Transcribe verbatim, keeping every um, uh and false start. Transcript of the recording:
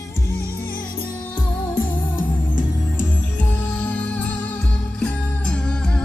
เงา มองข้า